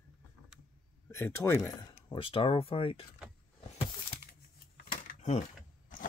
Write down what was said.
And Toyman or Starofight.